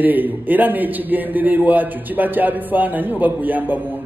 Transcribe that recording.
Eyo era n'ekigendererwa kyo kiba kya bifaananyi oba kuyamba muntu.